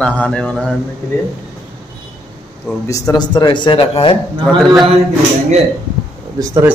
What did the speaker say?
नहाने वहाने के लिए। तो बिस्तर उस्तर ऐसे रखा है, थोड़ा देर में नहाने वहाने के लिए जाएंगे। बिस्तर।